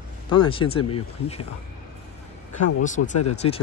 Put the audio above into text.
当然现在没有喷泉啊。看我所在的这条。